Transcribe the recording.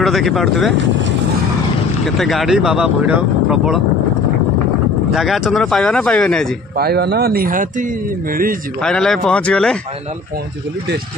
ଦେଖିପାରୁଥିବେ କେତେ ଗାଡ଼ି ବାବା, ଭିଡ଼ ପ୍ରବଳ। ଜାଗା ଚନ୍ଦ୍ର ପାଇବା ନା ପାଇବାନି ଆଜି? ପାଇବା ନା, ନିହାତି ମିଳିଯିବ। ଫାଇନାଲ ପହଞ୍ଚିଗଲେ। ଫାଇନାଲ ପହଞ୍ଚିଗଲି।